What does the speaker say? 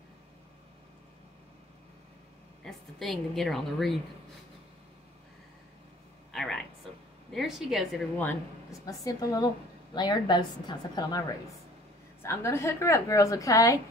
That's the thing to get her on the wreath. All right, so there she goes, everyone. Just my simple little layered bow sometimes I put on my wreaths. So I'm going to hook her up, girls, okay?